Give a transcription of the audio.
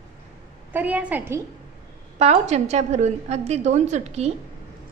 तर यासाठी पाव चमचा भरून अगदी 2 चुटकी.